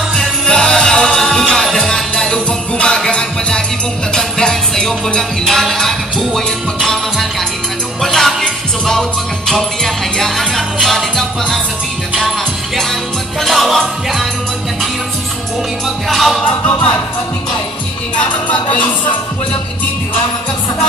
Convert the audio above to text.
Bawat na dumadaan, lalo pang gumagaan. Palagi mong tatandaan, sa'yo ko lang ilalaan ang buhay at pagmamahal kahit anong balakid. Sa bawat paghakbang, di hahayaan na pumalit ang paa sa tinatahak. Gaano man kalawak, gaano man kahirap, susubungin maghahawak ang kamay. At ika'y iingatan magalusan, walang ititira hanggang sa